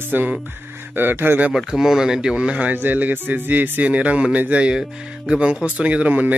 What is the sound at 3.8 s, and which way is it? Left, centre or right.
Speech, right.